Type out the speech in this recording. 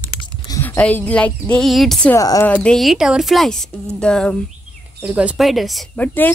Like they eat our flies, the what you call spiders, but they